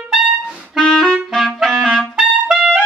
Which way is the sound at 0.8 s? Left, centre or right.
Centre.